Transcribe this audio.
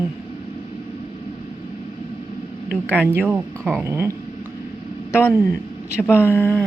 ดูการโยกของ ต้นชบา